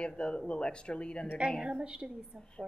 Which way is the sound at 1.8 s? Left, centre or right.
Right.